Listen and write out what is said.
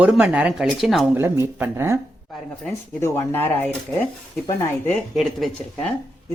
1 மணி நேரம் கழித்து நான் உங்களை மீட் பண்ணுறேன். பாருங்கள் ஃப்ரெண்ட்ஸ், இது 1 hour ஆயிருக்கு. இப்போ நான் இது எடுத்து வச்சுருக்கேன்.